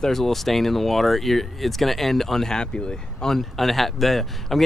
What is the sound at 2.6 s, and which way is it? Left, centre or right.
Speech, centre.